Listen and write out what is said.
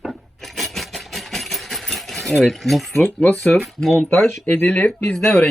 Evet, musluk nasıl montaj edilir biz de öğrenelim.